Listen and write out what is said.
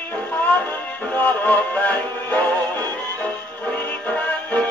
Haven't got a bankroll. We can.